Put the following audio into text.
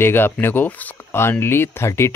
मिलेगा अपने को ओनली 30।